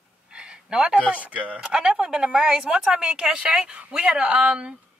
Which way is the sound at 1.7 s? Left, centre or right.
Centre.